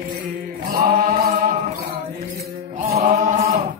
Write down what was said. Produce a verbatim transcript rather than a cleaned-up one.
Ah.